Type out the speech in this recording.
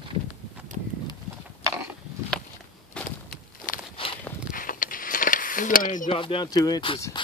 We go ahead and drop down 2 inches.